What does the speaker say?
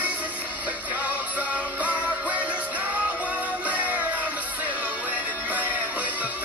The dogs all bark when there's no one there. I'm the silhouetted man with the